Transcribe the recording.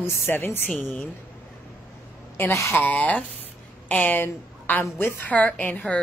Who's 17 and a half, and I'm with her and her.